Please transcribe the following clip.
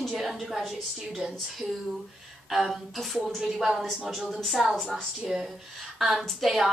Year undergraduate students who performed really well on this module themselves last year, and they are